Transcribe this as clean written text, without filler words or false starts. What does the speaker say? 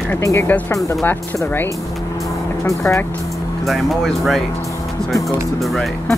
I think it goes from the left to the right, if I'm correct. Because I am always right, so it goes to the right.